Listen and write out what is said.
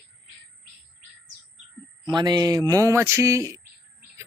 মানে মৌমাছি।